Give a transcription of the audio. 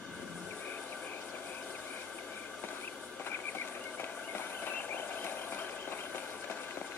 (no speech)